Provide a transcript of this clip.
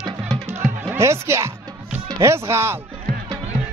ჰეს კი ჰეს ღალ.